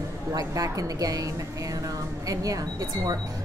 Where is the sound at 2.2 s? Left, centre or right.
Right.